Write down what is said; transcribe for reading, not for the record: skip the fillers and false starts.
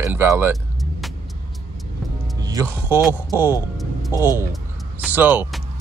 And valet. Yo, so.